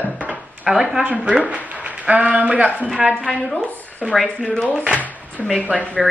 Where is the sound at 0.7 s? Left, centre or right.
Centre.